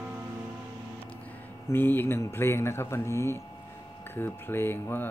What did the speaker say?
มีอีกหนึ่งเพลงนะครับวันนี้ คือเพลงว่า